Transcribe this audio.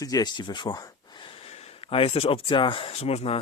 30 wyszło. A jest też opcja, że można